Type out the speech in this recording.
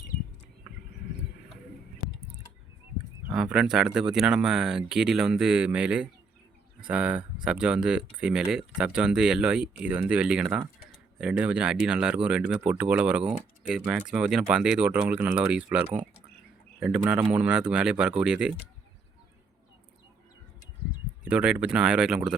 Friends, அடுத்து பார்த்தீங்கன்னா நம்ம கீரியில் வந்து மேலு, சப்ஜா வந்து ஃபீமேலு. சப்ஜா வந்து எல்லோ ஐ, இது வந்து வெள்ளிக்கணை தான். ரெண்டுமே பார்த்தீங்கன்னா அடி நல்லாயிருக்கும். ரெண்டுமே பொட்டு போல் பறக்கும். இது மேக்ஸிமம் பார்த்தீங்கன்னா பந்தயத்து ஓட்டுறவங்களுக்கு நல்லா ஒரு யூஸ்ஃபுல்லாக இருக்கும். 2 மணி நேரம் 3 மணி நேரத்துக்கு மேலேயே பறக்கக்கூடியது. இதோட ரேட் பார்த்தீங்கன்னா 1000 ரூபாய்க்குலாம் கொடுத்துடலாம்.